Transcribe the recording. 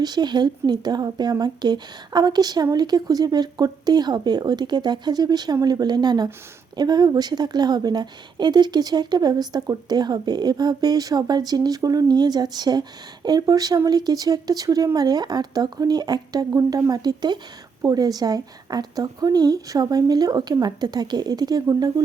পুলিশে হেল্প নিতে হবে আমাকে, আমাকে শ্যামলীকে খুঁজে বের করতেই হবে। ওদিকে দেখা যাবে শ্যামলী বলে, না না, এভাবে বসে থাকলে হবে না, এদের কিছু একটা ব্যবস্থা করতে হবে। এভাবে সবার জিনিসগুলো নিয়ে যাচ্ছে। এরপর শ্যামলী কিছু একটা ছুঁড়ে মারে আর তখনই একটা গুন্ডা মাটিতে পড়ে যায় আর তখনই সবাই মিলে ওকে মারতে থাকে। এদিকে গুন্ডাগুলো।